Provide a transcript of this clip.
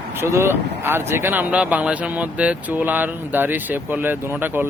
শুধু আর যেখানে আমরা বাংলাদেশের মধ্যে চুল আর দাড়ি শেভ করলে দুটোটা করলে।